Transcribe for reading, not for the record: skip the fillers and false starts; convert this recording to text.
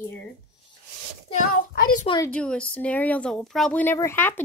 Here. Now, I just want to do a scenario that will probably never happen.